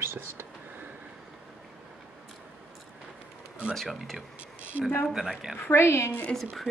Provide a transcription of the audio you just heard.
Unless you want me to. No. Then I can. Praying is a